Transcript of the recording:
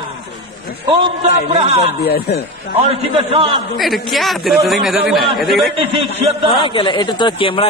उम्दा प्रहार और इसी के साथ এটা क्या तेरे तो देखना देखना ये देख। 76। এটা তো ক্যামেরা।